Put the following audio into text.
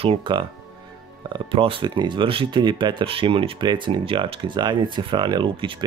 Šulka, prosvetni izvršitelji, Petar Šimunić, predsednik đačke zajednice, Frane Lukić,